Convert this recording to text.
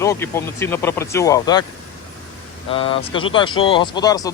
Роки повноцінно пропрацював, так? Скажу так, що господарство.